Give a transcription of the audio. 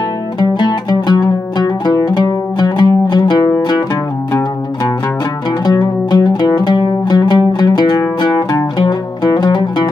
(no speech)